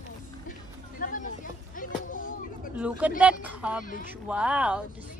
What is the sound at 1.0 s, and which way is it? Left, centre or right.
Music, left.